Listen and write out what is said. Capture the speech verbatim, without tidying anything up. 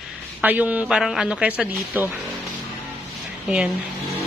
Ay, yung parang ano kaysa dito. Ayan.